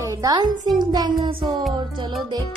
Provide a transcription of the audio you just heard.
Dancing dinosaur. चलो देखते।